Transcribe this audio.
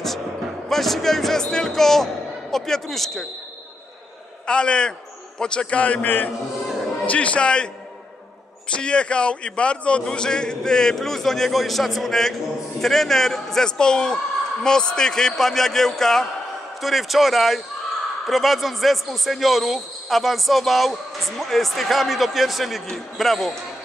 Właściwie już jest tylko o pietruszkę. Ale poczekajmy. Dzisiaj przyjechał i bardzo duży plus do niego i szacunek trener zespołu Most Tychy, pan Jagiełka, który wczoraj, prowadząc zespół seniorów, awansował z Tychami do pierwszej ligi. Brawo.